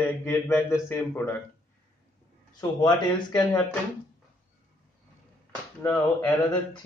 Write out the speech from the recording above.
get back the same product. So what else can happen? Now another